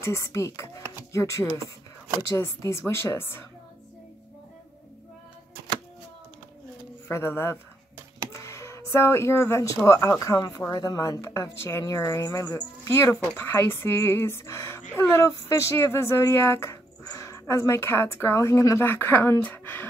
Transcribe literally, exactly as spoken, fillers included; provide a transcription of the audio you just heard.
To speak your truth, which is these wishes for the love. So your eventual outcome for the month of January, my beautiful Pisces, my little fishy of the zodiac, as my cat's growling in the background.